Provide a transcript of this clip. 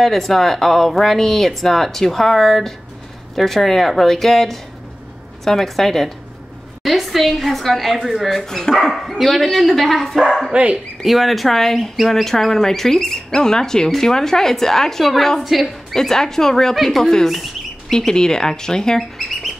It's not all runny. It's not too hard. They're turning out really good. So I'm excited. This thing has gone everywhere with me. You even in the bathroom. Wait, you want to try one of my treats? No, not you. Do you want to try? It's actual real people food. You could eat it actually. Here.